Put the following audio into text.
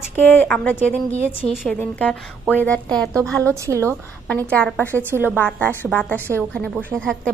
আজকে আমরা যেদিন গিয়েছি সেদিনকার ওয়েদারটা এত ভালো ছিল, মানে চারপাশে ছিল বাতাস, বাতাসে ওখানে বসে থাকতে।